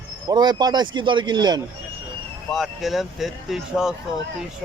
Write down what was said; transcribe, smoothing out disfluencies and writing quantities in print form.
বড় ভাই, পাট আজ কি দরে কিনলেন? পাট গেলাম 3300, 3400।